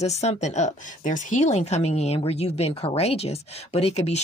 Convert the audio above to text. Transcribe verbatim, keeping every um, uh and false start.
Something up. There's healing coming in where you've been courageous, but it could be